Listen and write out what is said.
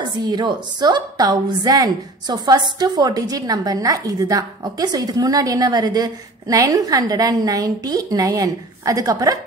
0. So 1000. So first 4 digit நம்பர்னா இதுதான். Okay, so இதுக்கு முன்னாடி என்ன வருது? 999. அதுக்கப்புறம்.